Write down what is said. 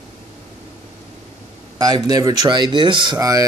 I've never tried this.